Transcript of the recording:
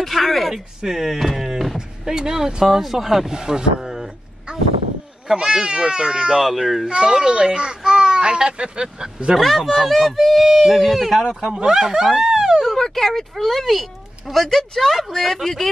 Carrot. Likes it. I know, it's Oh, I'm so happy for her. Come on, this is worth $30. Totally. Is there come, come, come. Livy, the carrot, come, come, come, come. No more carrot for Livy. But good job, Liv. You gave